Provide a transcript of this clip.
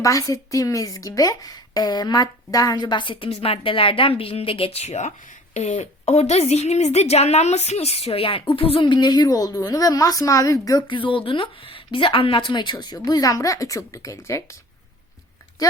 Bahsettiğimiz gibi daha önce bahsettiğimiz maddelerden birinde geçiyor. Orada zihnimizde canlanmasını istiyor. Yani upuzun bir nehir olduğunu ve masmavi bir gökyüzü olduğunu bize anlatmaya çalışıyor. Bu yüzden buradan 3 okluk gelecek.